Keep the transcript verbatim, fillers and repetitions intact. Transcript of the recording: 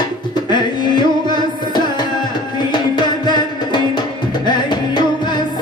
أيها الساقي فدندن، أيها.